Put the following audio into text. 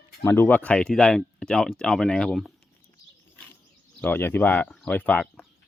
มาดูว่าไข่ที่ได้จะเอาไปไหนครับผม ก็อย่างที่ว่าเอาไว้ฝาก